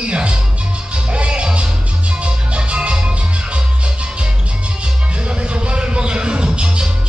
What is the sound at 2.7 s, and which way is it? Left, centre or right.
Music, right.